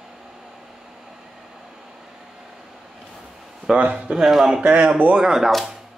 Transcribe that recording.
Rồi tiếp theo là một cái búa rất là độc.